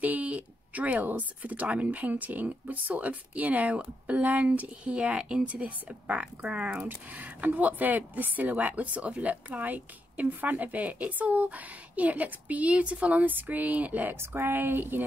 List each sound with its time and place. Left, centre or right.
0.0 s speech: right
6.9 s speech: right
14.1 s speech: right